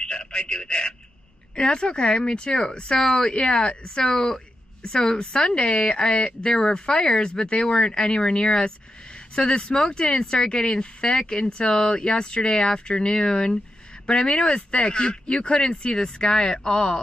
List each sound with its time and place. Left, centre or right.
0.0 s a sound: left
1.5 s speech: left
5.4 s speech: left
5.9 s speech: left